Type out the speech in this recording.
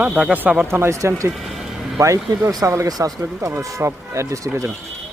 ঢাকা সাভার থানা স্ট্যান্ড, ঠিক bike network সাভারকে search করে কিন্তু আমাদের সব অ্যাড্রেসটি পেয়ে যাবেন।